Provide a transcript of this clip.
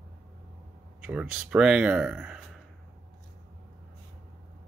George Springer.